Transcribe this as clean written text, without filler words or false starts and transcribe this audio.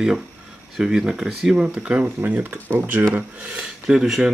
Все видно красиво. Такая вот монетка Алжира. Следующая.